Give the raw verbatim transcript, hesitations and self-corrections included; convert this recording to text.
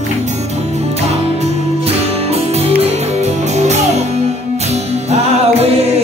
I